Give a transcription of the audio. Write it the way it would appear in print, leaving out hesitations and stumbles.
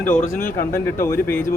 Original content ഇട്ട ഒരു page.